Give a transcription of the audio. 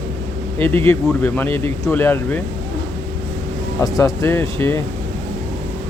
এদিকে ঘুরবে, মানে এদিকে চলে আসবে আস্তে আস্তে সে।